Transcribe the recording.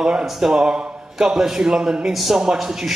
And still are. God bless you, London. It means so much that you.